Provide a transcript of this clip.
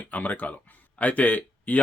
అమెరికాలో. అయితే ఈ